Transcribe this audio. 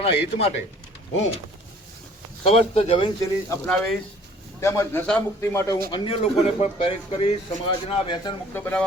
હિત માટે હું સ્વસ્થ જીવનશૈલી અપનાવીશ, તેમજ નશા મુક્તિ માટે હું અન્ય લોકોને પણ પ્રેરિત કરીશ. સમાજના વ્યસન મુક્ત બનાવવા.